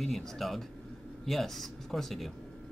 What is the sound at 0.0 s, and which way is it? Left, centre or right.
Speech, centre.